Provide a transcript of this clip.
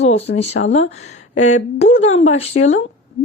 Olsun inşallah. Buradan başlayalım.